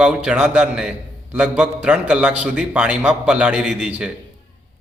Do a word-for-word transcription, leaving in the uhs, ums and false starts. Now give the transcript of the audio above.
Bowl ચણા દાળને લગભગ ત્રણ કલાક સુધી પાણીમાં પલાળી લીધી છે.